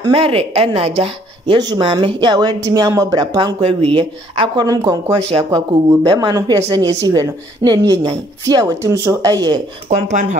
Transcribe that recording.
Mary ɛna agya Yesu maame yɛ a wantumi ammɔ bra pa nkɔ awieɛ akɔnom kɔnkɔ ahyia akɔ akɔwuo. Bɛrima no hwɛɛ sɛnea esi hwɛ no na ani enyan. Fie a wɔtim so yɛ compound.